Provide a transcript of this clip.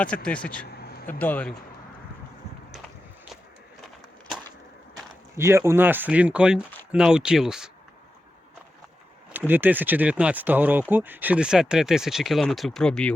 20 тисяч доларів. Є у нас Lincoln Nautilus 2019 року, 63 тисячі кілометрів пробігу.